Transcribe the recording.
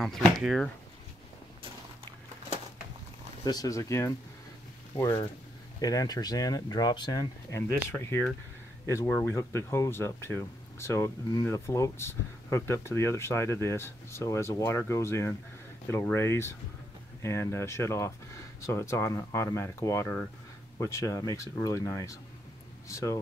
Down through here. This is again where it enters in, it drops in, and this right here is where we hook the hose up to. So the float's hooked up to the other side of this, so as the water goes in, it'll raise and shut off. So it's on automatic water, which makes it really nice. So.